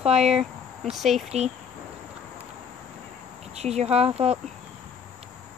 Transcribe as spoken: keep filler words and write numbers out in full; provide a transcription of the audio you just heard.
Fire and safety. You can choose your hop up.